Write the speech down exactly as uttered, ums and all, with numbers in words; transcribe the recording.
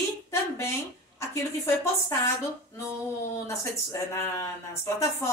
E também aquilo que foi postado no, nas redes, na, nas plataformas.